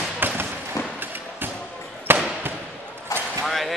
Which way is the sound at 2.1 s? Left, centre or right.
Right.